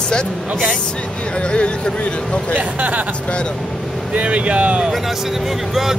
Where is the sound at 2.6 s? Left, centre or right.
Right.